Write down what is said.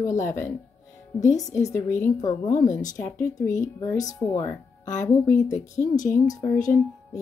11. This is the reading for Romans chapter 3, verse 4. I will read the King James Version, the